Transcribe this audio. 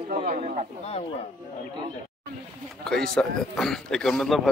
कई एकर मतलब।